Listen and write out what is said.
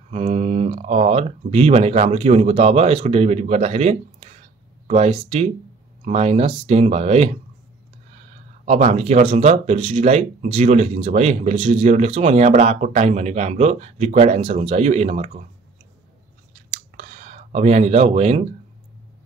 अर भी भनेको हाम्रो के हुने भयो त? अब यसको डेरिभेटिभ गर्दाखेरि twice T minus 10 भयो है। अब हामीले के गर्छौँ त? भेलोसिटीलाई जिरो लेखिदिन्छौँ है। भेलोसिटी जिरो लेख्छौँ अनि यहाँबाट आएको टाइम भनेको हाम्रो रिक्वायर्ड एन्सर हुन्छ है, यो ए नम्बरको। अब यहाँनिर वेन.